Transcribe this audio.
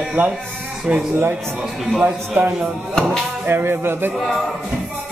Lights, lights down on this area a little bit.